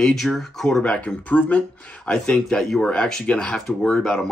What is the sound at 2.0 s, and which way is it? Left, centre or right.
Speech, centre.